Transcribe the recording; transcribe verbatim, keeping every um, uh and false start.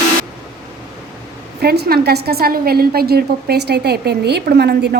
Friends, మన గసగసాలు వెల్లుల్లిపాయ జీడిపప్పు పేస్ట్ అయితే అయిపోయింది. ఇప్పుడు మనం దీన్ని.